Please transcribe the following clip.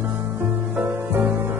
(no speech)